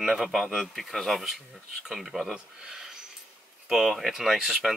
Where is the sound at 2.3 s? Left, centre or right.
Centre.